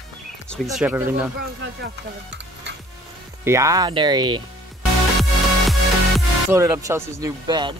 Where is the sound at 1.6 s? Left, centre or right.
Right.